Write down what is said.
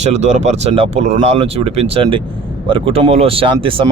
దూరపరచండి, అప్పులు రుణాల నుంచి విడిపించండి. వారి కుటుంబంలో శాంతి.